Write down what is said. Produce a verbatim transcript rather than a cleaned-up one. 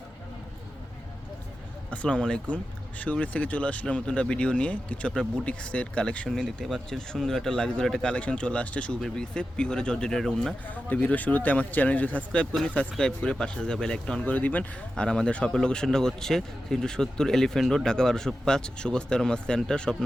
আসসালামু আলাইকুম, শুভ্রেশ থেকে চলে আসলাম নতুন একটা ভিডিও নিয়ে। কিছু আপনার বুটিক্সের কালেকশন নিয়ে দেখতে পাচ্ছেন, সুন্দর একটা লাক্সারি একটা কালেকশন চলে আসছে শুভের ব্রিক্সে, পিওরে জর্জেটের ওড়না। তো ভিডিওর শুরুতে আমার চ্যানেলটি সাবস্ক্রাইব করুন, সাবস্ক্রাইব করে পাশে থাকা বেল আইকনটা অন করে দিবেন। আর আমাদের শপের লোকেশনটা হচ্ছে তিনশো সত্তর এলিফেন্ট রোড, ঢাকা বারোশো পাঁচ, সুভাষ তারমা সেন্টার, শপ।